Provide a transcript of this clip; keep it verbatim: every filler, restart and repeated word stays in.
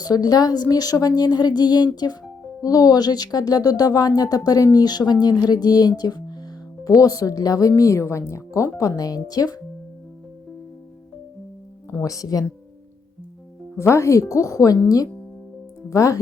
Для змішування інгредієнтів, ложечка для додавання та перемішування інгредієнтів, посуд для вимірювання компонентів. Ось він. Ваги кухонні, ваги.